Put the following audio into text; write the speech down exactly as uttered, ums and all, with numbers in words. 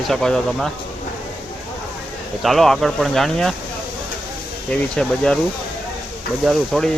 શકો છો તમે. તો ચાલો આગળ પણ જાણીએ કેવી છે બજારું. બજારું થોડી.